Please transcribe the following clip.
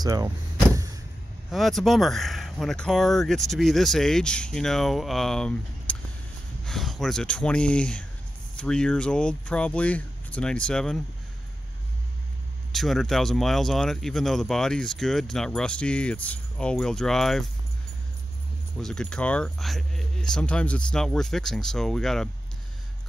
So that's a bummer when a car gets to be this age, you know, what is it, 23 years old probably. It's a 97, 200,000 miles on it. Even though the body's good, not rusty, it's all-wheel drive, was a good car. Sometimes it's not worth fixing, so we got to